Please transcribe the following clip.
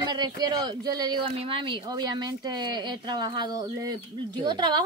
Me refiero, yo le digo a mi mami, obviamente he trabajado, le digo trabajo.